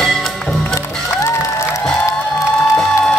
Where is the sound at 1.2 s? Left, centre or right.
Left.